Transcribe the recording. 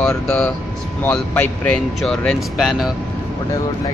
Or the small pipe wrench or wrench spanner, whatever you would like.